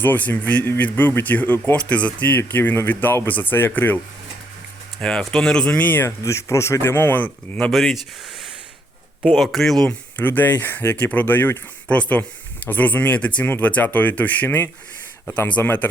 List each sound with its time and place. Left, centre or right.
0.0 s speech: left
4.9 s speech: centre; by 6.1 s left
6.2 s speech: left
7.2 s speech: centre
7.7 s speech: centre
10.2 s speech: left